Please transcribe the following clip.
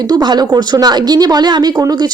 কিন্তু ভালো করছো না। গিনি বলে, আমি কোনো কিছু।